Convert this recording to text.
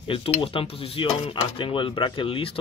El tubo está en posición, tengo el bracket listo.